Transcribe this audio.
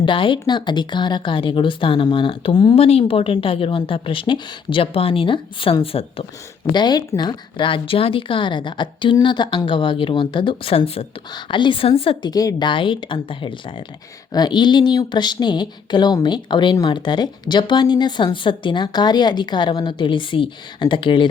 ಡಯಟ್ನ ಅಧಿಕಾರ, ಕಾರ್ಯಗಳು, ಸ್ಥಾನಮಾನ ತುಂಬಾ ಇಂಪಾರ್ಟೆಂಟ್ ಆಗಿರುವಂಥ ಪ್ರಶ್ನೆ. ಜಪಾನಿನ ಸಂಸತ್ತು. ಡಯಟ್ನ ರಾಜ್ಯಾಧಿಕಾರದ ಅತ್ಯುನ್ನತ ಅಂಗವಾಗಿರುವಂಥದ್ದು ಸಂಸತ್ತು. ಅಲ್ಲಿ ಸಂಸತ್ತಿಗೆ ಡಯಟ್ ಅಂತ ಹೇಳ್ತಾ ಇದ್ದಾರೆ. ಇಲ್ಲಿ ನೀವು ಪ್ರಶ್ನೆ ಕೆಲವೊಮ್ಮೆ ಅವರೇನು ಮಾಡ್ತಾರೆ, ಜಪಾನಿನ ಸಂಸತ್ತಿನ ಕಾರ್ಯ ಅಧಿಕಾರವನ್ನು ತಿಳಿಸಿ ಅಂತ ಕೇಳಿದ.